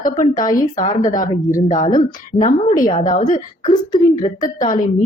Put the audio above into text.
தகப்பன் தாயை சார்ந்ததாக இருந்தாலும் நம்முடைய, அதாவது கிறிஸ்துவின் இரத்தத்தாலே.